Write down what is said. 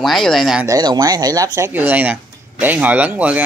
Máy vô đây nè, để đầu máy thể láp sát vô đây nè, để hồi lấn qua.